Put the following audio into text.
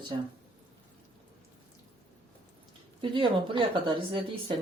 Videomu buraya kadar izlediyseniz.